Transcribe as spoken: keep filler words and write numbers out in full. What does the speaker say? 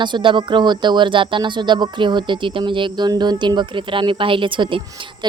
सुद्धा बकरं होतं, वर जाताना सुद्धा बकरी होते तिथं, म्हणजे एक दोन दोन तीन बकरी तर आम्ही पाहिलेच होते. तर.